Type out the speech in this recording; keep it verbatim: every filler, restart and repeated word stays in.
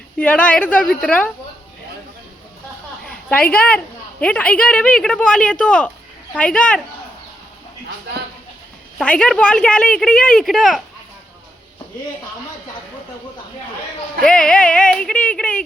येडा आहे रे तो मित्र. टायगर, हे टायगर, हे बघ इकडे बॉल येतो. Tiger, tiger, ball घ्यायला इकडे ये, इकडं. ए ए ए, इकडे इकडे.